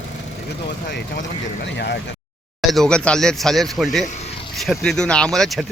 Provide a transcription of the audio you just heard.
तो असा याच्यामध्ये पण गेलो ना ह्या. दोघं चाललेत, चालेल कोणते छत्रीतून आम्हाला छत्री.